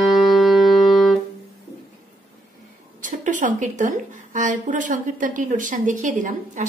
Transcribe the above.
ছোট্ট সংকীর্তন, আর পুরো সংকীর্তনটি নোটেশন দেখিয়ে দিলাম।